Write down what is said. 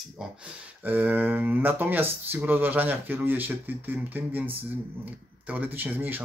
O. Natomiast w tych rozważaniach kieruję się tym, więc teoretycznie zmniejszam.